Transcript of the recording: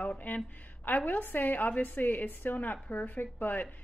And I will say, obviously, it's still not perfect, but